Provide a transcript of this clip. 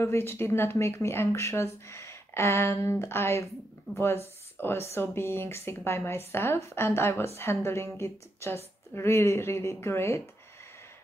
Which did not make me anxious, and I was also being sick by myself, and I was handling it just really, really great.